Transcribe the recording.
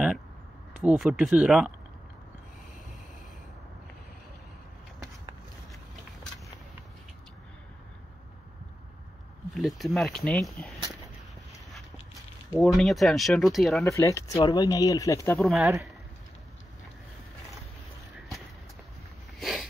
Här. 244. Lite märkning. Warning attention, roterande fläkt. Ja, det var inga elfläktar på de här.